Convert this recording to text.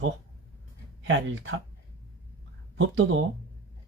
도, 헤아릴 탁, 법도도.